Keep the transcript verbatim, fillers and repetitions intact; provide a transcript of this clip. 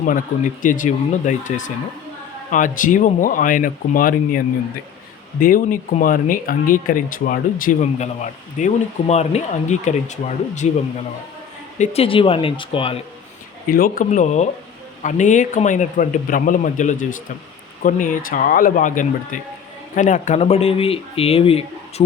మనకు నిత్య జీవమును దయచేసెను. ఆ జీవము ఆయన కుమారుని అని ఉంది. దేవుని కుమారుని అంగీకరించువాడు జీవం గలవాడు. దేవుని కుమారుని అంగీకరించువాడు జీవం గలవాడు. నిత్య జీవాన్ని ఎంచుకోవాలి. ఈ లోకంలో అనేకమైనటువంటి భ్రమల మధ్యలో జీవిస్తాం. కొన్ని చాలా బాగా కనబడతాయి, కానీ ఆ కనబడేవి ఏవి చూ.